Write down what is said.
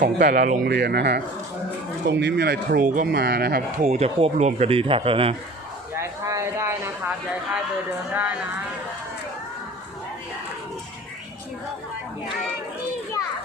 ของแต่ละโรงเรียนนะฮะ ตรงนี้มีอะไรทรูก็มานะครับทรูจะควบรวมกับดีแทคแล้วนะ ย้ายค่ายได้นะครับ ย้ายค่ายเบอร์เดิมได้นะ